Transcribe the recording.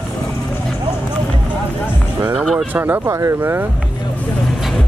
Man, that boy turned up out here, man.